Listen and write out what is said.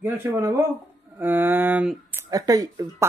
Galaxy বানাবো। একটা।